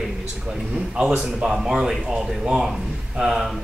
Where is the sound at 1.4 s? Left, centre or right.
Centre.